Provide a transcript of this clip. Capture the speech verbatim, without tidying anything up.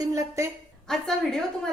लागते. आजचा व्हिडिओ तुम्हाला.